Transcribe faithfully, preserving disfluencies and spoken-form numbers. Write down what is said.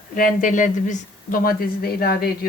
Rendelediğimiz domatesi de ilave ediyoruz.